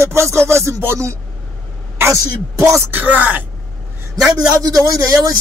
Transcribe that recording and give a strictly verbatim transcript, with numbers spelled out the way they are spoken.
A press conference in Borno, and she burst cry. Now be that video wey you dey hear when she.